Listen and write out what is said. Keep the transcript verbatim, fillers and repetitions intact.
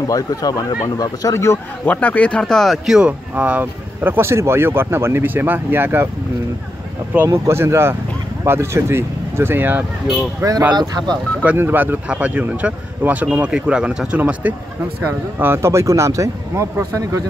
भएको छ भनेर भन्नुभएको छ। र यो घटनाको यथार्थ के हो र कसरी भयो यो घटना भन्ने विषयमा यहाँका प्रमुख गजेन्द्र बहादुर छेत्री, जो चाहिँ यहाँ यो गजेन्द्र बहादुर थापाजी हुनुहुन्छ, उहाँसँग म केही कुरा गर्न चाहन्छु। नमस्ते। नमस्कार हजुर। तपाईँको नाम चाहिँ? म प्रशानी गजेन्द्र।